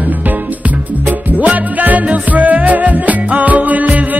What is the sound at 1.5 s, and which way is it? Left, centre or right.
Music, right.